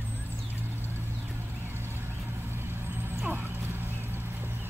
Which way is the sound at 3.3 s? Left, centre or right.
Right.